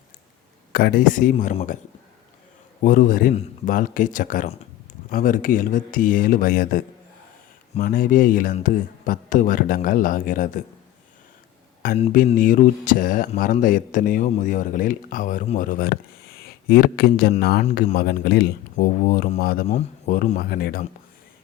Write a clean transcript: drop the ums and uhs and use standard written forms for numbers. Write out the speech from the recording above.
கடைசி மருமகள். ஒருவரின் வாழ்க்கைச் சக்கரம். அவருக்கு 77 வயது. மனைவியை இழந்து 10 வருடங்கள் ஆகிறது. அன்பின் நீரூற்ற மறந்த எத்தனையோ முதியவர்களில் அவரும் ஒருவர். இருக்கின்ற 4 மகன்களில் ஒவ்வொரு மாதமும் ஒரு மகனிடம்.